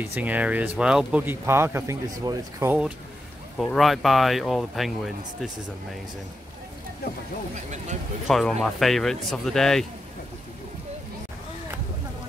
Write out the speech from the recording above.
Eating area as well, Buggy Park, I think this is what it's called. But right by all the penguins, this is amazing. Probably one of my favourites of the day.